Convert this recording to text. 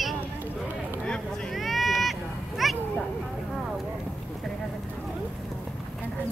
But it hasn't come. And I'm